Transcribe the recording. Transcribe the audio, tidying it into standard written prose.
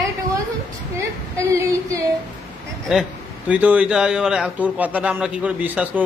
একটা বলছেন ছিঁড়ে ফেলিয়েছে। তুই তো এটা এবারে তোর কথাটা আমরা কি করে বিশ্বাস করবো?